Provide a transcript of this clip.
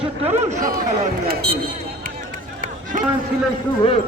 তরুণ সব খেলোয়াড় আছে ছিল শুভ।